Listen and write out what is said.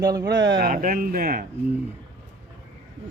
இருந்தாலும் கூட கடன் தான். ம்.